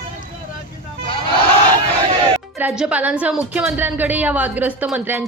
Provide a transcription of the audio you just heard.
राज्यपालांसह मुख्यमंत्र्यांकडे या वादग्रस्त मंत्र्यांच्या.